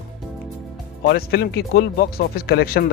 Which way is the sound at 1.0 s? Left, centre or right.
Left.